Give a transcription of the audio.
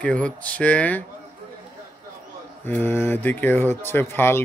এদিকে হচ্ছে ফাল।